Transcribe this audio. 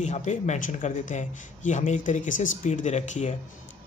यहाँ पे मेंशन कर देते हैं। ये हमें एक तरीके से स्पीड दे रखी है।